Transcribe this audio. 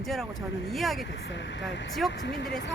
문제라고 저는 이해하게 됐어요. 그러니까 지역 주민들의